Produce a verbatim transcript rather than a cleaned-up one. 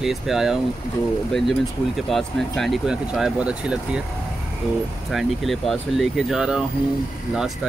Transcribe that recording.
Place पे आया हूँ जो बेंजामिन स्कूल के पास में। सैंडी को यहाँ की चाय बहुत अच्छी लगती है, तो सैंडी के लिए पार्सल लेके जा रहा हूँ। लास्ट।